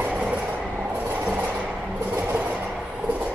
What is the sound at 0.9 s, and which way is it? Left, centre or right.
Train, right.